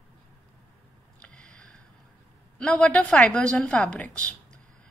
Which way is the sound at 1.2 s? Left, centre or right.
Centre.